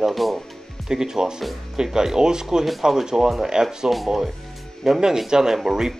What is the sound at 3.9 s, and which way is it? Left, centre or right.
Speech, right.